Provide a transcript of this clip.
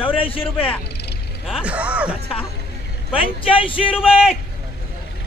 84 रुपया. हा? 85 रुपये.